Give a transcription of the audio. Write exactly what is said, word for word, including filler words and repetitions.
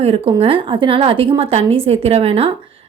இருக்குங்க. அதனால அதிகமாக தண்ணி சேர்த்திட வேணாம்.